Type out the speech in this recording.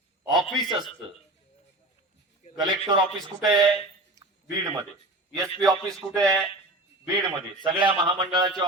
Office असतं. Collector office कुठे आहे? बीडमध्ये. SP office कुठे आहे? बीडमध्ये. सगळ्या महामंडळाचे.